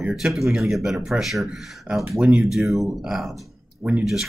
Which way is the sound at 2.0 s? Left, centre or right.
Centre.